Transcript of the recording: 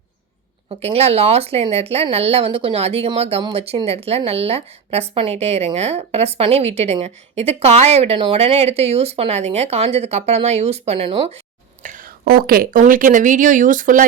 ஓகேங்களா? லாஸ்ட்டில் இந்த இடத்துல நல்லா வந்து கொஞ்சம் அதிகமாக கம் வச்சு இந்த இடத்துல நல்லா ப்ரெஸ் பண்ணிகிட்டே இருங்க. ப்ரெஸ் பண்ணி விட்டுடுங்க. இது காய விடணும். உடனே எடுத்து யூஸ் பண்ணாதீங்க. காஞ்சதுக்கு அப்புறம் தான் யூஸ் பண்ணணும். ஓகே, உங்களுக்கு இந்த வீடியோ யூஸ்ஃபுல்லாக